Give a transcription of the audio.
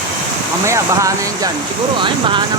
Mamaya, baha na yan dyan. Siguro, ay, baha na.